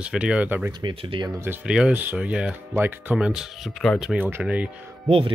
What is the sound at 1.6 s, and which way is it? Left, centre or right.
Speech, centre.